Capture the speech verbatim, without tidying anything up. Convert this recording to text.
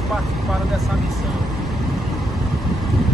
Participaram dessa missão.